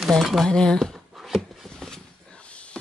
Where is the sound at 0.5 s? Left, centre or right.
Centre.